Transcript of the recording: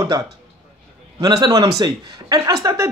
That. You understand what I'm saying? And I started.